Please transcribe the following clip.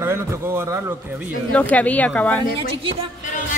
Vez nos tocó agarrar lo que había. Lo que había, cabal. Niña chiquita.